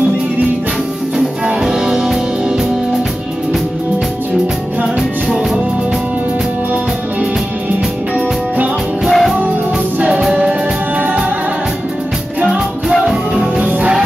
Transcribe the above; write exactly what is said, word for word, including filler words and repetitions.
Needed to hold me, to control me. Come closer, come closer.